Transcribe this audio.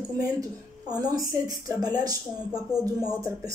Documento, a não ser de trabalhares com o papel de uma outra pessoa.